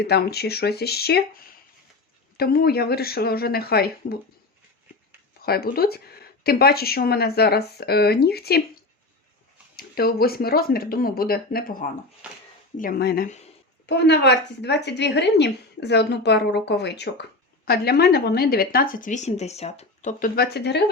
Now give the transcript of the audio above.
Там чи щось іще. Тому я вирішила вже нехай будуть. Тим паче, що у мене зараз нігті, то восьмий розмір, думаю, буде непогано для мене. Повна вартість 22 гривні за одну пару рукавичок, а для мене вони 19,80. Тобто 20 гривень.